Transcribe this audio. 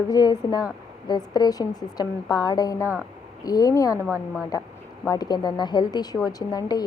చేసిన respiration system పాడైనా ఏమీ అనవన్నమాట. వాటికి ఏదన్నా హెల్త్ ఇష్యూ వచ్చిందంటే.